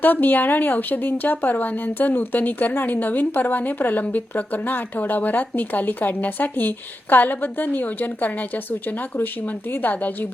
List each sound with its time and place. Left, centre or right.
0.0 s speech: left